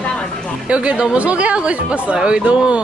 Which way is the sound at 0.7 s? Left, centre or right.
Right.